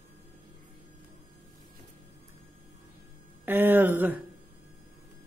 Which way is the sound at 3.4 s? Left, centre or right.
Centre.